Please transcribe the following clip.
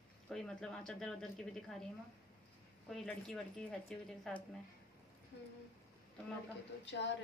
कोई मतलब वहाँ चादर वदर की भी दिखा रही है माँ, कोई लड़की वड़की रहती होगी तेरे साथ में? तो लड़के तो चार।